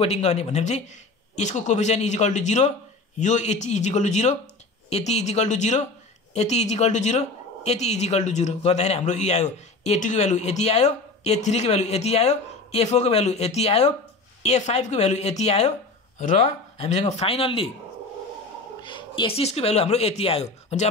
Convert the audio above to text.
Waiting गर्ने भनेपछि यसको coefficient is equal to 0, yo Yati is equal to 0, Yati is equal to 0, Yati is equal to 0, Yati is equal to 0 गर्दाखेरि हाम्रो यो आयो। ए टूको value यति आयो, ए थ्रीको value यति आयो, ए फोरको भ्यालु यति आयो, ए फाइभको भ्यालु यति आयो र हामीसँग फाइनल्ली ए सिक्सको भ्यालु हाम्रो यति आयो। भनेपछि।